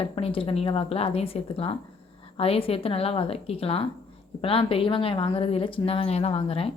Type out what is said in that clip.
Cut பண்ணி வச்சுருக்க நீள வாக்கில் அதையும் சேர்த்துக்கலாம். அதையும் சேர்த்து நல்லா வதக்கிக்கலாம். இப்போலாம் பெரிய வெங்காயம் வாங்குறது இல்லை, சின்ன வெங்காயம் தான் வாங்குகிறேன்.